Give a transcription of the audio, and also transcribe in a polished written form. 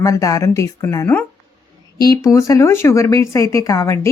దారం తీసుకున్నాను. ఈ పూసలు షుగర్ బీడ్స్ అయితే కావండి.